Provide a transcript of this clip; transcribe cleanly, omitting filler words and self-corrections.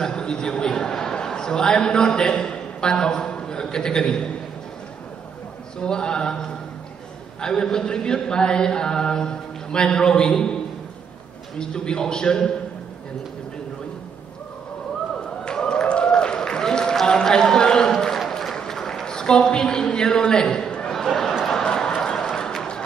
Easier way. So I'm not that part of category. So I will contribute by my drawing, which to be auctioned, and you bring drawing. This title, Scorpion in Yellow Land.